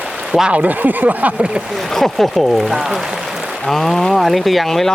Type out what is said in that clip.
ว้าวด้วย ว้าวด้วยโอ้โห อ๋อ อันนี้คือยังไม่